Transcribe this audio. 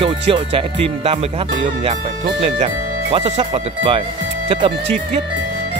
Triệu triệu trái tim đam mê hát và yêu âm nhạc phải thốt lên rằng quá xuất sắc và tuyệt vời, chất âm chi tiết.